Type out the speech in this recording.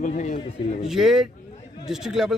है या तहसील लेवल? ये डिस्ट्रिक्ट लेवल।